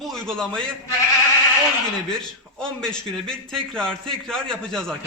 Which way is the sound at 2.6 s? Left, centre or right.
Centre.